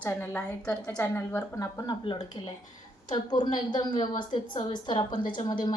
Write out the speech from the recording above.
Channel आहे, तर त्या चॅनलवर पण आपण अपलोड केलं आहे. तर पूर्ण एकदम व्यवस्थित सविस्तर आपण त्याच्यामध्ये.